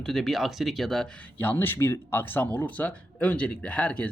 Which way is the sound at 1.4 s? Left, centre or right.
Left.